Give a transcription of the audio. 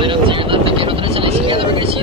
Up to your left, again, otra vez a la izquierda, we're gonna see.